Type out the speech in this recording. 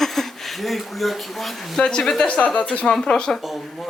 Jejku, jaki ładny. Dla ciebie też, tata, coś mam, proszę. O.